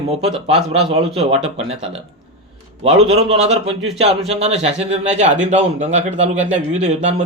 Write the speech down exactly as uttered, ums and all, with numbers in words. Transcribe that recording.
मोफत पाच ब्रास वाळूचं वाटप करण्यात आलं. वाळू धोरण दोन हजार पंचवीसच्या अनुषंगानं शासन निर्णयाच्या अधीन राहून गंगाखेड तालुक्यातल्या विविध योजनांमध्ये.